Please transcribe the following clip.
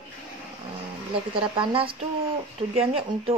Bila kita dah panas tu, tujuannya untuk